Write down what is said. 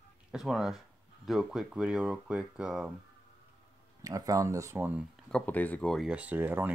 I just want to do a quick video real quick. I found this one a couple days ago or yesterday. I don't